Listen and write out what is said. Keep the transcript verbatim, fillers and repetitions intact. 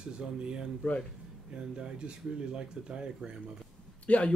On the end. Right. And I just really like the diagram of it. Yeah, you.